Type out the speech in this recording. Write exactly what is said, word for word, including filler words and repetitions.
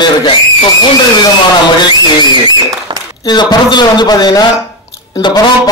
இருக்கேன். இப்போ மூன்று விதமான மகிழ்ச்சி இந்த படத்தில் வந்து பார்த்தீங்கன்னா இந்த படம்.